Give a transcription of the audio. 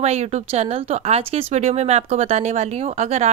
My YouTube channel. तो आज के इस वीडियो में मैं आपको बताने वाली हूँ, अगर